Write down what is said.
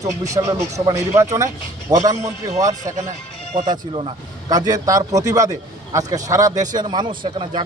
24 সালের লোকসভা নির্বাচনে প্রধানমন্ত্রী হওয়ার সেখানে কথা ছিল না। কাজে তার প্রতিবাদে আজকে সারা দেশের মানুষ সেখানে।